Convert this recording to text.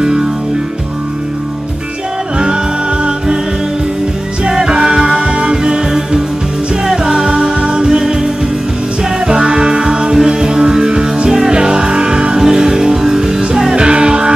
Llévame, llévame, llévame, llévame, llévame, llévame.